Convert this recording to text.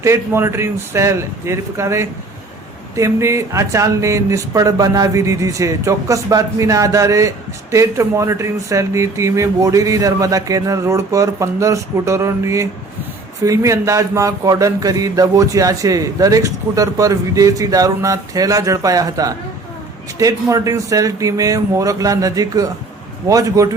State monitoring cell જે પ્રકારે તેમની આ ચાલને નિષ્ફળ બનાવી દીધી છે. ચોક્કસ બાતમીના આધારે સ્ટેટ મોનિટરિંગ સેલની ટીમે બોડેલી નર્મદા કેનલ રોડ પર 15 સ્કૂટરોની ફિલ્મી અંદાજમાં કોર્ડન કરી દબોચ્યા છે. દરેક સ્કૂટર પર વિદેશી દારૂના થેલા ઝડપાયા હતા. State monitoring cell ટીમે મોરકલા નજીક વોચ ગોઠવી.